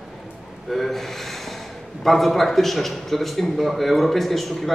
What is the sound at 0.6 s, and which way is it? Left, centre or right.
A man's voice, centre.